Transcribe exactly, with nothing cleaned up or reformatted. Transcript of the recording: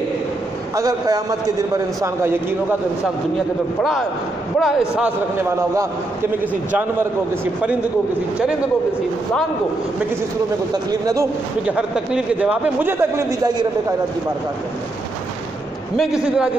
अगर क़यामत के दिन पर इंसान का यकीन होगा तो इंसान दुनिया के अंदर बड़ा बड़ा एहसास रखने वाला होगा कि मैं किसी जानवर को, किसी परिंद को, किसी चरिंद को, किसी इंसान को मैं किसी सूरत में कोई तकलीफ़ न दूँ, क्योंकि हर तकलीफ़ के जवाब में मुझे तकलीफ़ दी जाएगी रब कायनात की बारगाह के अंदर। मैं किसी तरह की।